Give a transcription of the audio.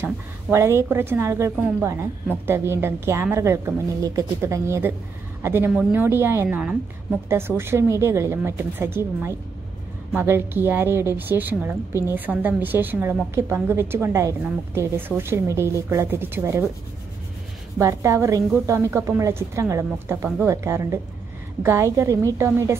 വളരെ കുറച്ച് നാളുകൾക്ക് മുമ്പാണ് മുക്ത വീണ്ടും ക്യാമറകൾക്ക് മുന്നിലേക്ക് എത്തിത്തുടങ്ങിയത്. അതിന് മുന്നോടിയായെന്നോണം മുക്ത സോഷ്യൽ മീഡിയകളിലും മറ്റും സജീവമായി. മകൾ കിയാരയുടെ വിശേഷങ്ങളും പിന്നെ സ്വന്തം വിശേഷങ്ങളുമൊക്കെ പങ്കുവെച്ചുകൊണ്ടായിരുന്നു മുക്തയുടെ സോഷ്യൽ മീഡിയയിലേക്കുള്ള തിരിച്ചുവരവ്. ഭർത്താവ് റിങ്കു ടോമിക്കൊപ്പമുള്ള ചിത്രങ്ങളും മുക്ത പങ്കുവെക്കാറുണ്ട്. ഗായിക റിമി ടോമിയുടെ.